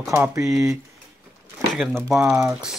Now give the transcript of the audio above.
Copy, what you get in the box.